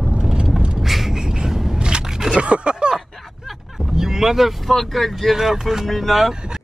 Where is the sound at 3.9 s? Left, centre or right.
Centre.